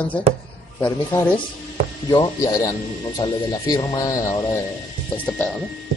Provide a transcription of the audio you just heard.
Fer Mijares, yo y Adrián González de la firma, ahora de todo este pedo, ¿no?